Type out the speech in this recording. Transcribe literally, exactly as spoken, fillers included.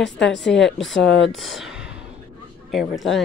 Guess that's it besides everything.